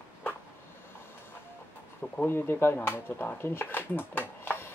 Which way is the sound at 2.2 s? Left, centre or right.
Left.